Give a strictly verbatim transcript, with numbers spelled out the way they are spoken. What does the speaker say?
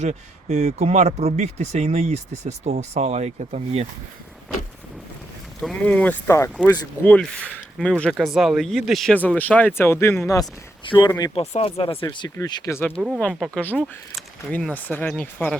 Е, комар пробігтися і наїстися з того сала, яке там є. Тому ось так. Ось гольф, ми вже казали, їде. Ще залишається один у нас чорний Passat. Зараз я всі ключики заберу, вам покажу. Він на середніх фарах.